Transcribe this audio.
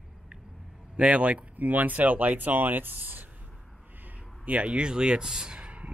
They have like one set of lights on. It's, yeah, usually it's